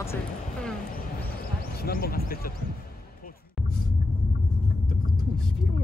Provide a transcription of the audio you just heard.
응. 지난번 갔을 때 진짜 더. 근데 보통 11월.